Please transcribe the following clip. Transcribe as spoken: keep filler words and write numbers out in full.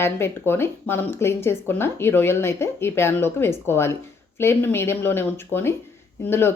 Pan పెట్టుకొని మనం clean చేసుకున్న ఈ రొయ్యలను అయితే ఈ ప్యాన్లోకి వేసుకోవాలి. ఫ్లేమ్ని మీడియంలోనే ఉంచుకొని ఇందులో.